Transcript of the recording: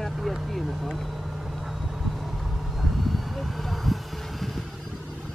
ESC in this one.